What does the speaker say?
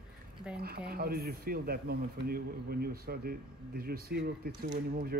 Playing pianist. How did you feel that moment when you saw? Did you see rook d2 when you moved your